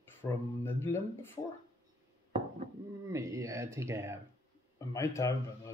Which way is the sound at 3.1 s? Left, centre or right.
Centre.